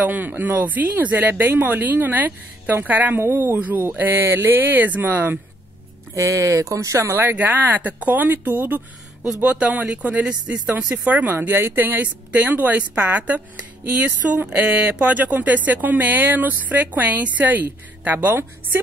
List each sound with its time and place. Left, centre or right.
0.0 s speech: right
3.3 s speech: right
3.5 s speech: right
4.0 s speech: right
6.1 s speech: right
7.2 s speech: right
9.4 s speech: right
11.3 s speech: right